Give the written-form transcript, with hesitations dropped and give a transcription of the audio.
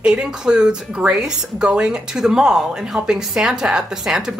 It includes Grace going to the mall and helping Santa at the Santa